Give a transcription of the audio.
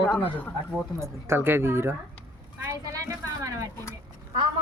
తలకాయ తీయరా. పైసలంటే బాగా పట్టింది.